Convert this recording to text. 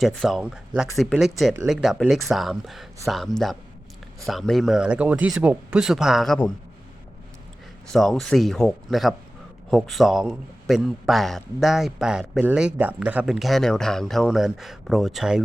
72 หลัก 10 เป็นเลข 7 เลขดับเป็นเลข 3 3 ดับ 3 ไม่มา แล้วก็วันที่ 16 พฤษภาครับผม 2 4 6 นะครับ 6 2 เป็น 8 ได้ 8 เป็นเลขดับนะครับ เป็นแค่แนวทางเท่านั้น โปรดใช้